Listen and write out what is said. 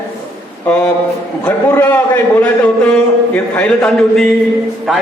भरपूर काही बोलायचं होतं, एक फाईलच आणली होती. काय?